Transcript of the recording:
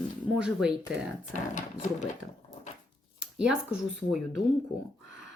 Може вийти це зробити. Я скажу свою думку.